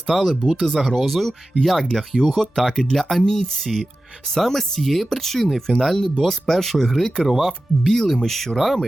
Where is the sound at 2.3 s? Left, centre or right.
Left.